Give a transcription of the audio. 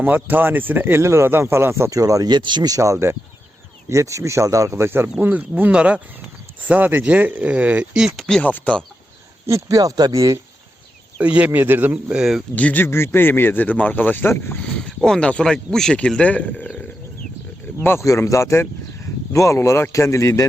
Ama tanesini 50 liradan falan satıyorlar yetişmiş halde. Yetişmiş halde arkadaşlar. Bunlara sadece ilk bir hafta bir yem yedirdim. Civciv büyütme yemi yedirdim arkadaşlar. Ondan sonra bu şekilde bakıyorum zaten doğal olarak kendiliğinden.